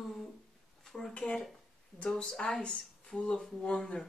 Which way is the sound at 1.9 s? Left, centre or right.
Centre.